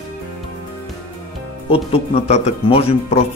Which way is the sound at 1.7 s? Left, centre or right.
Centre.